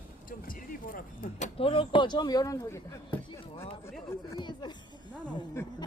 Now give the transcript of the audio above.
좀 찔리보라. 돈 없고 좀 요런 흙이다. 와, 그래도 나는.